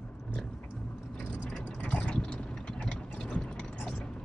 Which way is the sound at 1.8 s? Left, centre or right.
Left.